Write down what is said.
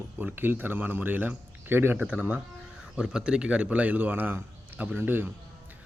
ஒரு கீழ்த்தரமான முறையில் கேடுகட்டத்தனமாக ஒரு பத்திரிக்கைக்கார இப்படிலாம் எழுதுவானா அப்படின்ட்டு.